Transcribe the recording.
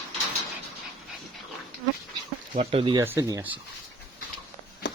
খাবারটা ওইদিকে আসছে, নিয়ে আসি।